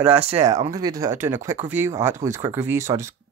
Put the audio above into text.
But so yeah, I'm going to be doing a quick review. I like to call these quick reviews, so I just